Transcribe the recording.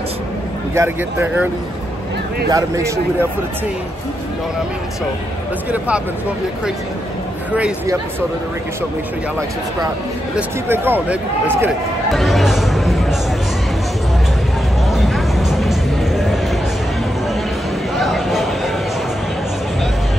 We got to get there early. We got to make sure we're there for the team. You know what I mean? So let's get it popping. It's going to be a crazy, crazy episode of The Ricky Show. Make sure y'all like, subscribe. And let's keep it going, baby. Let's get it.